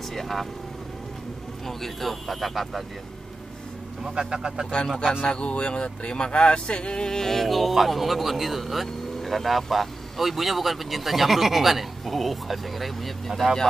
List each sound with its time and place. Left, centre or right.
0.1 s speech: centre
1.7 s speech: centre
4.0 s speech: right
5.2 s speech: left
7.2 s speech: centre
7.4 s speech: centre